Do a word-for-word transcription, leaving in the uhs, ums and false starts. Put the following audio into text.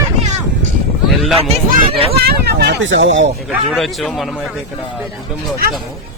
వెళ్దాము ముందుకు. ఇక్కడ చూడొచ్చు, మనమైతే ఇక్కడ గుడ్డంలో వచ్చాము.